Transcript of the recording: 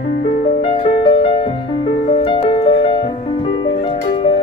(no speech)